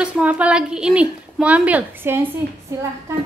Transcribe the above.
Terus mau apa lagi ini? Mau ambil? CNC, silahkan.